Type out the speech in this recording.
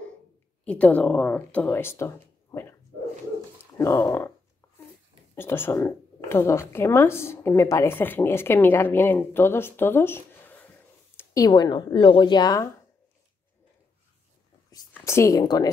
Y todo esto. Bueno, no, estos son todos quemas, que me parece genial. Es que mirar bien en todos, todos. Y bueno, luego ya siguen con